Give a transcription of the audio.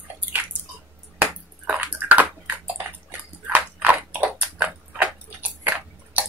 (no speech)